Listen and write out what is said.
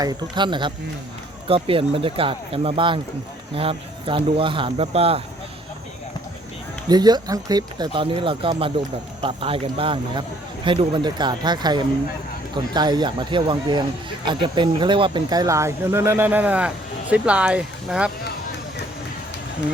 ทุกท่านนะครับ ก็เปลี่ยนบรรยากาศกันมาบ้างนะครับ การดูอาหารป้าๆเยอะๆทั้งคลิป แต่ตอนนี้เราก็มาดูแบบปะปายกันบ้างนะครับ ให้ดูบรรยากาศถ้าใครสนใจอยากมาเที่ยววังเวียง อาจจะเป็นเขาเรียกว่าเป็น guideline นั่นๆๆๆ zipline นะครับ